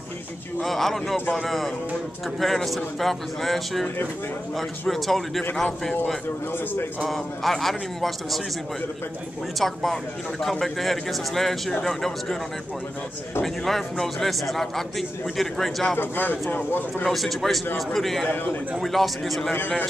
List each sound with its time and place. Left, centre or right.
0.6 s a man's voice: centre
9.6 s a man's voice: centre
13.4 s a man's voice: centre
16.0 s a man's voice: left
17.0 s a man's voice: centre
18.3 s a man's voice: left
18.8 s a man's voice: centre